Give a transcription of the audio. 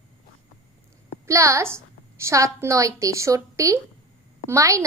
Plus 7 9 63 minus.